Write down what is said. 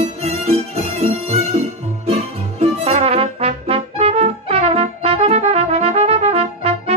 (no speech)